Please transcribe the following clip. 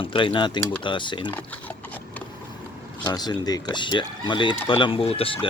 Try nating butasin. Kaso hindi kasya. Maliit palang butas, guys.